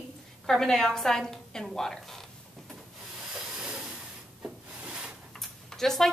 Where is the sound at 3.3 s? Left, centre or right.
Centre.